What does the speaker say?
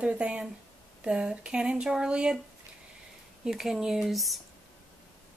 Than the canning jar lid. You can use